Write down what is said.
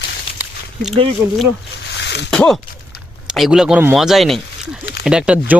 এগুলো কোনো মজাই নেই। এটা একটা।